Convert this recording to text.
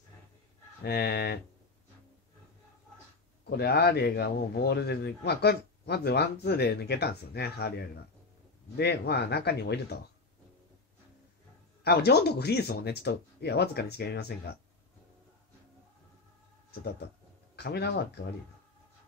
これアーリエがもうボールでまあこれ、まずワンツーで抜けたんですよね、アーリエが。で、まあ中にもいると。あ、もうジョンとこフリーですもんね。ちょっと、いや、わずかにしか見ませんが。ちょっとあった。カメラワークが悪いな。